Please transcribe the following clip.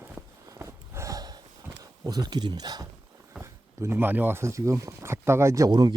오솔길입니다. 눈이 많이 와서 지금 갔다가 이제 오는 길.